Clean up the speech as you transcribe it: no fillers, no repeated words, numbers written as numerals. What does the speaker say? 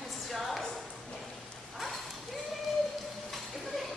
Mrs. Giles? All right. Yay!